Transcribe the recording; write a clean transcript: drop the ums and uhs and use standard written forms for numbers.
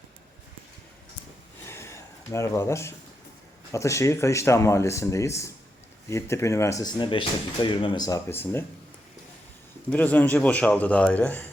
Merhabalar. Ataşehir Kayışdağ Mahallesi'ndeyiz. Yeditepe Üniversitesi'ne 5 dakika yürüme mesafesinde. Biraz önce boşaldı daire.